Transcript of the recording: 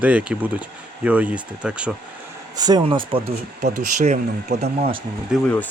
Які будуть його їсти. Так що все у нас по-душевному, по-домашньому. Диви ось.